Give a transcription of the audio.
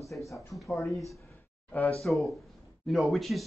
States have two parties. So, you know, which is